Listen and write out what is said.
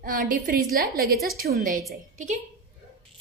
Deep फ्रीजला लगेचच ठेवून द्यायचं आहे, ठीक आहे.